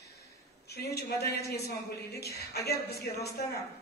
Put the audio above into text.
Shuning uchun madaniyatli inson bo'laylik. Agar bizga rostdan ham.